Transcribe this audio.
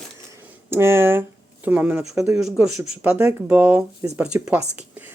Tu mamy na przykład już gorszy przypadek, bo jest bardziej płaski.